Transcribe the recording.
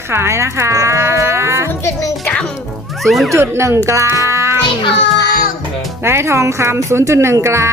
ขายนะคะ 0.1 กรัม 0.1 กรัม ทอง ได้ทองคำ0.1 กรัม